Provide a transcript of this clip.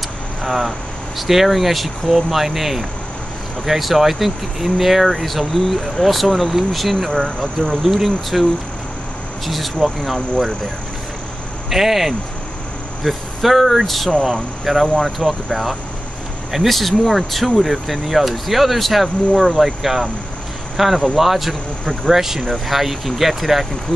Staring as she called my name. Okay, so I think in there is also an allusion, or they're alluding to Jesus walking on water there. And the third song that I want to talk about, and this is more intuitive than the others. The others have more like kind of a logical progression of how you can get to that conclusion.